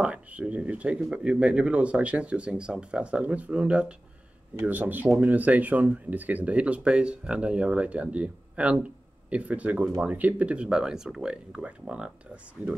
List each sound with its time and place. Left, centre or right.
0.0 s speech: right
4.6 s speech: right; by 11.3 s centre
11.6 s speech: right